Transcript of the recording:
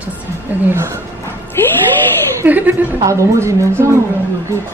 여기. 아, 넘어지면서 여기.